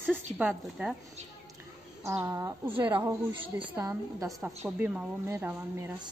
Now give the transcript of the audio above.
Систи бад буда. Уже раҳо ҳуй шудистанд, доставка бемалол мераванд, мерасанд.